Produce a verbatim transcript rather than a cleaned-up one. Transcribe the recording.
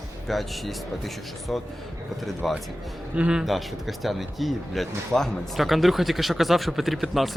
п'ять, шість по тисячі шістсот, по три двадцять. Угу. Да, швидкостя не ті, блядь, не флагманські. Так, Андрюха тільки що казав, що P три п'ятнадцять.